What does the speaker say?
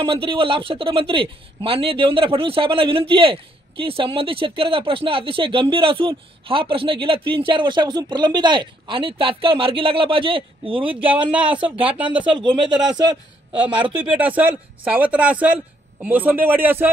मंत्री व लाभक्षेत्र मंत्री माननीय देवेंद्र फडणवीस साहेबांना विनंती आहे की संबंधित शेतकऱ्याचा प्रश्न अतिशय गंभीर असून हा प्रश्न गेल्या 3-4 वर्षापासून प्रलंबित आहे आणि तात्काळ मार्गी लागला पाहिजे. उर्वरित गावांना असेल, घाटनांद असेल, गोमेदरा असेल, मारुतीपेठ असेल, सावत्रा असेल, मोसंबेवाडी असेल.